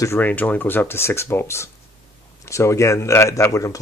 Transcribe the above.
Range only goes up to 6 volts. So again, that would imply